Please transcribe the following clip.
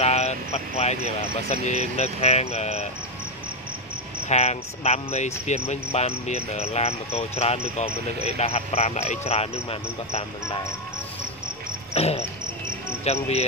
ច្រើនខ្វាត់ខ្វែងទេបាទ។ បើសិនជាយើងនៅខាងស្ដាំនៃស្ពានវិញ បានមានឡានម៉ូតូច្រើន ឬក៏មនុស្សអីដើរហាត់ប្រាណដើរអីច្រើនហ្នឹង បាទ ហ្នឹងក៏តាមនឹងដែរ។ អញ្ចឹងវា